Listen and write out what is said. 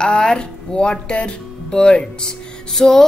are water birds. So